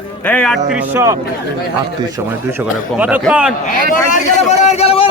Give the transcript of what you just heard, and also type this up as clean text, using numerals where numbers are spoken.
এই 3800। 3800 মানে 200 করে কম ডাকে। কতক্ষণ?